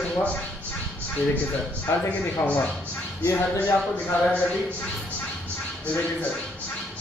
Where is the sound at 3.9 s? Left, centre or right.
Centre.